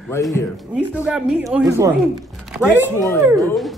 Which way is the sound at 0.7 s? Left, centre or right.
Centre.